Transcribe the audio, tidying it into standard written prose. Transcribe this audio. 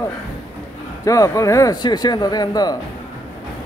자, 빨리 해. 시간 다 돼간다.